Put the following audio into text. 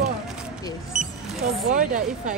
Yes. So worried that if I